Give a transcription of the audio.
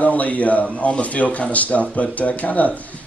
Only on the field kind of stuff, but kind of.